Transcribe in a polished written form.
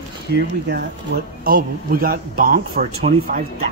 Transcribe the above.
Here we got what? Oh, we got Bonk for 25,000.